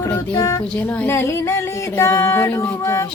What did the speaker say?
ಕಡೆ ದೇವ್ರ ಪೂಜೆನೂ ಆಯಿತು, ನಲಿ ಈ ಕಡೆ ರಂಗೋಲಿನೂ ಆಯಿತು.